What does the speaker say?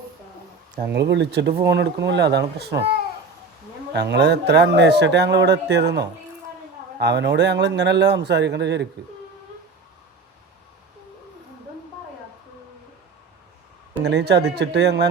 ഞങ്ങൾ വിളിച്ചിട്ട് ഫോൺ എടുക്കണില്ല, അതാണ് പ്രശ്നം. ഞങ്ങൾ എത്ര അന്വേഷിച്ചിട്ട് ഞങ്ങൾ ഇവിടെ എത്തിയതെന്നോ. അവനോട് ഞങ്ങൾ ഇങ്ങനെയല്ല സംസാരിക്കേണ്ടത് ശരിക്ക്. ഇങ്ങനെ ചതിച്ചിട്ട് ഞങ്ങൾ.